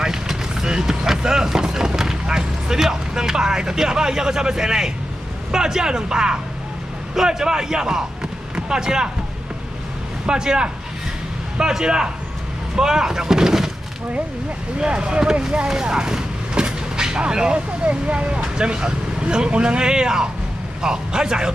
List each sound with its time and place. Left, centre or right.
0.0 s vehicle: centre
5.5 s speech: centre
10.2 s speech: centre
14.8 s speech: centre